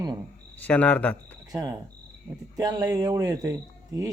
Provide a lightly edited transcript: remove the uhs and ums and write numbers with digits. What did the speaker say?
म्हणून. क्षणार्धात. क्षणात. मग ते त्यांना एवढं येतंय ती.